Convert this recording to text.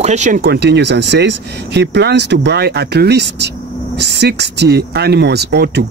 Question continues and says he plans to buy at least 60 animals.